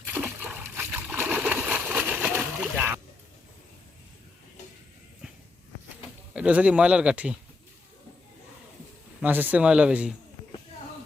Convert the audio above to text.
এটা হচ্ছে ময়লার কাঠি, মাছের চেয়ে ময়লা বেশি।